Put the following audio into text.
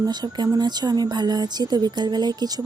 তোমরা সব কেমন আছো? আমি ভালো আছি। তো বিকালবেলায় কিছু